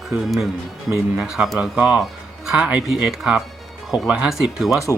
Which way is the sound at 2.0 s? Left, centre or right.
Centre.